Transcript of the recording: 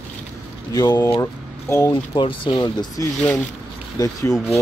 Your own personal decision that you